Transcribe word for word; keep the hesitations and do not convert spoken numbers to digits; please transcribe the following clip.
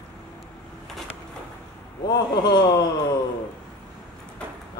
Whoa!